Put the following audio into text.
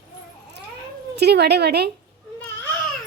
Chini, vada vada.